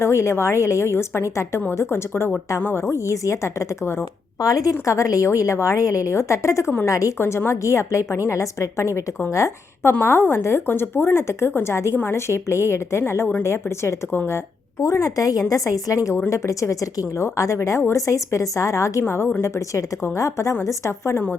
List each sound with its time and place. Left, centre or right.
0.0 s speech: left
2.9 s a woman's voice: left
4.4 s speech: left
4.7 s a woman's voice: left
7.6 s a woman's voice: left
9.9 s speech: left
14.8 s a woman's voice: left
19.0 s a woman's voice: left
19.4 s a woman's voice: left